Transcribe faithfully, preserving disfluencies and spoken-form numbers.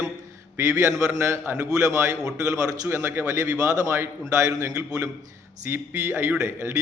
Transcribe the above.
P V അൻവറിന് അനുകൂലമായി വോട്ടുകൾ മറിച്ചു എന്നൊക്കെ വലിയ വിവാദമായി ഉണ്ടായിരുന്നു. എങ്കിൽ പോലും സി പി ഐയുടെ എൽ ഡി.